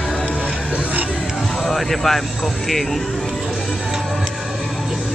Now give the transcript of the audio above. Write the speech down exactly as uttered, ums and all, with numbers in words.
Oh, di ba I'm cooking.